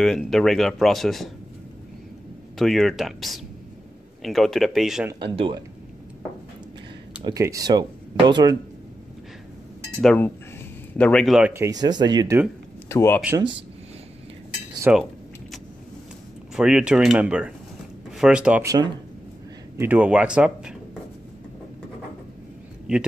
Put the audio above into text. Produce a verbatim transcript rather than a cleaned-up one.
The regular process to your temps and go to the patient and do it. Okay, so those are the, the regular cases that you do, two options. So for you to remember, first option, you do a wax up. You